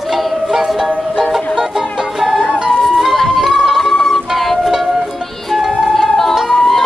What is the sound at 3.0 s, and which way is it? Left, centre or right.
Music, centre.